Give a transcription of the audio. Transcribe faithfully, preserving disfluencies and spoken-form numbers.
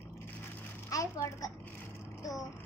I forgot to.